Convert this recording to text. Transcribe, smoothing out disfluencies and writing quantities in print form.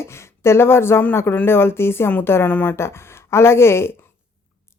తెల్లవారుజామున అక్కడ ఉండే వాళ్ళు తీసి అమ్ముతారనమాట. అలాగే.